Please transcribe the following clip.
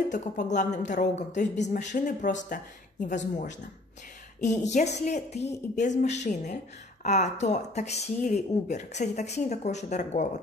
Только по главным дорогам, то есть без машины просто невозможно. И если ты и без машины, то такси или Uber. Кстати, такси не такое уж и дорогое. Вот.